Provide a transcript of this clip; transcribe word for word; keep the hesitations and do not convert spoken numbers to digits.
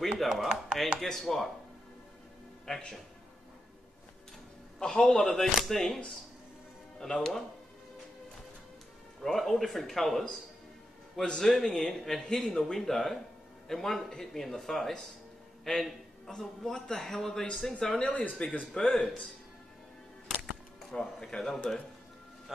Window up, and guess what? Action. A whole lot of these things, another one, right, all different colours, were zooming in and hitting the window, and one hit me in the face, and I thought, what the hell are these things? They were nearly as big as birds. Right, okay, that'll do.